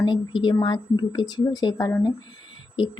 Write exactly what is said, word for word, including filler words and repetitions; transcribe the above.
অনেক ভিড়ে মা ঢুকেছিল, সেই কারণে একটু।